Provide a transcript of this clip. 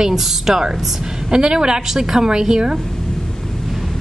Vein starts. And then it would actually come right here.